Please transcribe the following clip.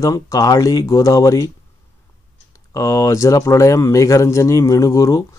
Kahali, Godavari, Jalapralayam, Megharanjani, Minuguru.